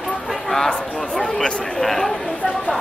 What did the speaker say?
あ、そこですね。これですね。はい。